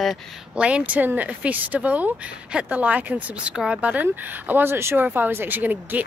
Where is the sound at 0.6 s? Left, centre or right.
Centre.